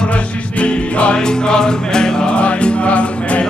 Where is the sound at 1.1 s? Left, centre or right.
Left.